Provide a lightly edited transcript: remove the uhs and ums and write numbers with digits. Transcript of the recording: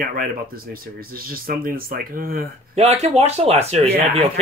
Not right about this new series. There's just something that's like, Yeah, I can watch the last series and I'd be okay.